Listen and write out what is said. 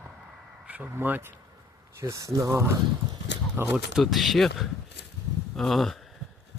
Що мать чесна. А от тут ще.